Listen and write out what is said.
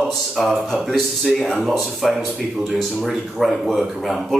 Lots of publicity and lots of famous people doing some really great work around.